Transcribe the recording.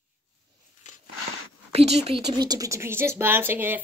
Peaches, peaches, peaches, peaches, peaches, but I'm taking it.